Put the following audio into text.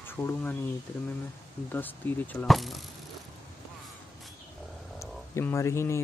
छोड़ूंगा नहीं तेरे में, मैं 10 तीर चलाऊंगा। ये मर ही नहीं।